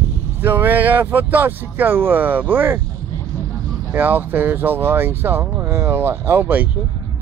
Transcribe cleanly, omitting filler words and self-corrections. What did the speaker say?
Is toch weer fantastico, boer. Ja, achter zal wel één staan, een beetje.